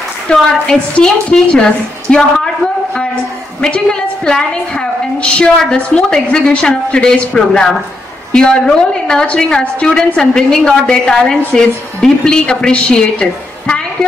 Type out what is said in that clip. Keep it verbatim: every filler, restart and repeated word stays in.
To our esteemed teachers, your hard work and meticulous planning have ensured the smooth execution of today's program. Your role in nurturing our students and bringing out their talents is deeply appreciated. Thank you.